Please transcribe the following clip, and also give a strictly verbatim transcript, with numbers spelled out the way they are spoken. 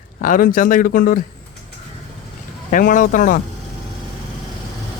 Horn ಚಂದ ಹಿಡ್ಕೊಂಡವ್ರಿ. ಹೆಂಗೆ ಮಾಡವತ್ತ ನೋಡ.